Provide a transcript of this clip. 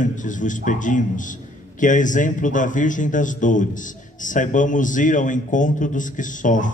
Antes vos pedimos que, a exemplo da Virgem das Dores, saibamos ir ao encontro dos que sofrem.